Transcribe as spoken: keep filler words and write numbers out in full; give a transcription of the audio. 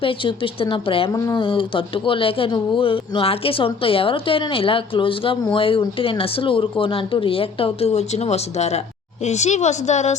పై చూపిస్తున్న ప్రేమను తట్టుకోలేక నువ్వు నాకే సొంతం, ఎవరితోనైనా ఇలా క్లోజ్గా మూవ్ అయి ఉంటే నేను అస్సలు ఊరుకోను అంటూ రియాక్ట్ అవుతూ వచ్చిన వసుధార. రిషి వసుధార.